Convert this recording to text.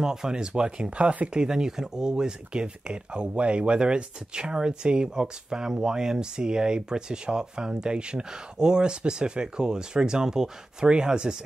Smartphone is working perfectly, then you can always give it away, whether it's to charity, Oxfam, YMCA, British Heart Foundation, or a specific cause. For example, 3 has this